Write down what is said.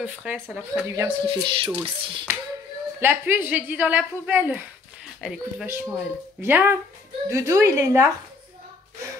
Frais, ça leur fera du bien parce qu'il fait chaud aussi. La puce, j'ai dit dans la poubelle. Elle écoute vachement, elle. Viens, Doudou, il est là.